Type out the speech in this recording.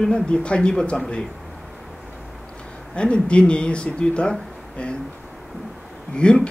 ན་འདི་མཐའ་གཉིས་པ་ཙམ་རེད། ཨ་ནི་འདི་ནི་ཟེར་དུས་ད། ཡུལ།